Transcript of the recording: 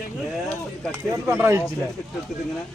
ലേശം കട്ട് ചെയ്തിട്ട് ഇങ്ങനെ.